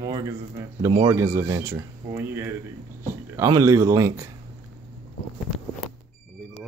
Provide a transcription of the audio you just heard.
Morgan's Adventure. The Morgan's Adventure. Well, when you edit it, you just shoot that. I'm gonna leave a link. Leave a